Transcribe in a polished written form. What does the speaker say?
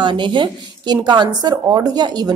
आने हैं कि इनका आंसर ऑड या इवन।